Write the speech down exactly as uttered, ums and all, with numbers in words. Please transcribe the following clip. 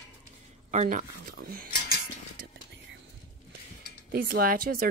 are not, hold on, it's locked up in there. These latches are